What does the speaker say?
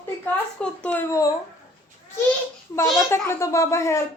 কাজ করতে হইব। বাবা থাকলে তো বাবা হেল্প।